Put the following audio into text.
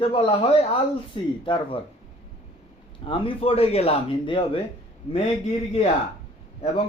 বলা হয় আলসি। তারপর আমি পড়ে গেলাম, হিন্দি হবে মে গির গিয়া। এবং